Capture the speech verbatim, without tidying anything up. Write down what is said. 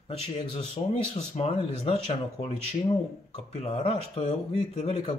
Znači, egzosomi su smanjili značajnu količinu kapilara, što je, vidite, velika.